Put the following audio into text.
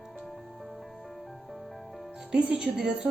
В 1900